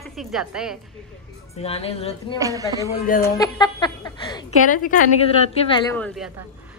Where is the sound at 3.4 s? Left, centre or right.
Centre.